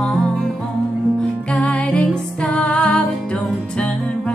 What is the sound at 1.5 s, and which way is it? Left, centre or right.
Music, centre.